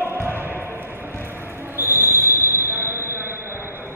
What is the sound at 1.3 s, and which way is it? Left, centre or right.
Fire alarm, right.